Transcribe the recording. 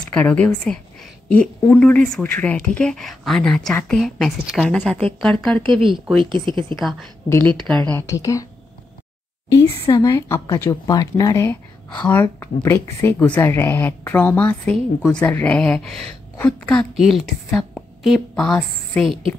करोगे उसे, ये उन्होंने सोच रहे हैं, ठीक है। आना चाहते हैं, मैसेज करना चाहते हैं, कर कर के भी कोई किसी किसी का डिलीट कर रहा है, ठीक है। इस समय आपका जो पार्टनर है हार्ट ब्रेक से गुजर रहे हैं, ट्रॉमा से गुजर रहे हैं, खुद का गिल्ट सबके पास से।